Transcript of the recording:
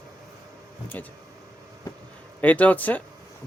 এই যে এটা হচ্ছে।